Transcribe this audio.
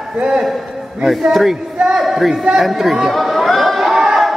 Good. All right, 3, 3, and 3. Yeah.